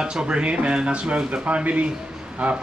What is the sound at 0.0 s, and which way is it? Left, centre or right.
A man's voice, right.